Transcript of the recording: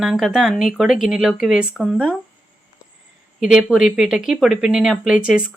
కదా, అన్నీ కూడా గిన్నెలోకి వేసుకుందాం. ఇదే పూరీ పీటకి పొడిపిండిని అప్లై చేసుకు.